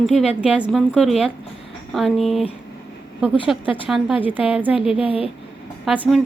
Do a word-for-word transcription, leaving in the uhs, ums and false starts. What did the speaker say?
ठेवूयात, गॅस बंद करूयात. आणि बघू शकता छान भाजी तयार झालेली आहे. पाच मिनिट.